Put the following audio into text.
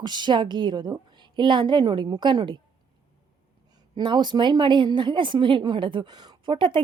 ಖುಷಿಯಾಗಿ ಇರೋದು. ಇಲ್ಲ ಅಂದರೆ ನೋಡಿ ಮುಖ ನೋಡಿ, ನಾವು ಸ್ಮೈಲ್ ಮಾಡಿ ಅಂದಾಗ ಸ್ಮೈಲ್ ಮಾಡೋದು, ಫೋಟೋ ತೆಗಿ.